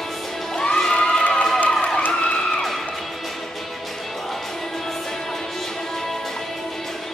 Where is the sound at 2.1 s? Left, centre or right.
Left.